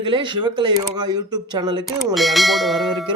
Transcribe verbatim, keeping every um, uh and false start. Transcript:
Sivakalai yoga YouTube சேனலுக்கு உங்களை அன்போடு வரவேற்கிறோம்.